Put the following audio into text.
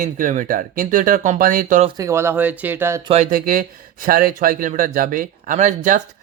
3 kilometre, কিন্তু এটার কোম্পানির তরফ থেকে বলা হয়েছে এটা 6 থেকে 6.5 কিলোমিটার যাবে। আমরা জাস্ট